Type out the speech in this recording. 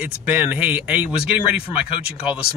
It's Ben. Hey, I was getting ready for my coaching call this